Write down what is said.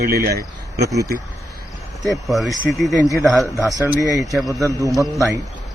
आहे प्रकृती. ते परिस्थिती त्यांची ढासळली आहे याच्याबद्दल दुमत नाही.